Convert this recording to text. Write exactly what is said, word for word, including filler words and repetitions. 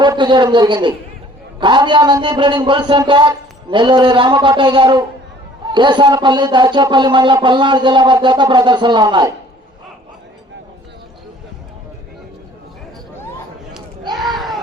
పూర్తి చేయడం జరిగింది. Kavya Nandi breeding bull centre, Nellore Ramakotaiah గారు, కేసానుపల్లి, దాచేపల్లి మండలం, పల్నాడు జిల్లా వారి జత ప్రదర్శనలో ఉన్నాయి.